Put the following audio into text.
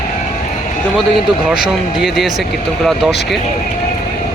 ইতিমধ্যে কিন্তু ঘর্ষণ দিয়ে দিয়েছে কীর্তনখোলা 10কে।